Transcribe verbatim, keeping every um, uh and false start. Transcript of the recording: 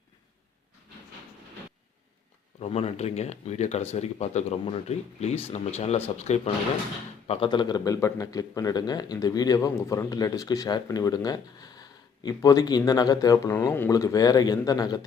ரொம்ப நன்றிங்க. வீடியோ கடைசி வரைக்கும் பார்த்ததுக்கு ரொம்ப நன்றி. ப்ளீஸ் நம்ம சேனலை சப்ஸ்கிரைப் பண்ணுங்கள். பக்கத்தில் இருக்கிற பெல் பட்டனை கிளிக் பண்ணிவிடுங்க. இந்த வீடியோவை உங்கள் ஃப்ரெண்ட் ரிலேட்டிவ்ஸ்க்கு ஷேர் பண்ணி விடுங்க. இப்போதைக்கு இந்த நகை தேவைப்படனாலும் உங்களுக்கு வேறு எந்த நகை.